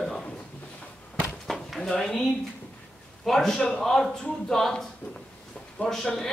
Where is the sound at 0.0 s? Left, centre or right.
Centre.